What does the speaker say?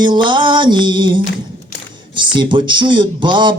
Мілані, всі почують баб.